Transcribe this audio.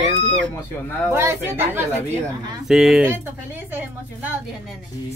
Contento, emocionado, feliz de la vida. Sí. Contento, felices, emocionados, dije nene. Sí.